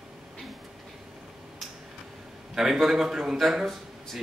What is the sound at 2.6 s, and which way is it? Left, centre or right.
Speech, centre.